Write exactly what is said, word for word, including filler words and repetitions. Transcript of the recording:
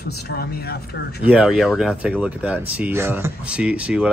Pastrami after. Yeah, yeah, we're gonna have to take a look at that and see, uh, see, see what.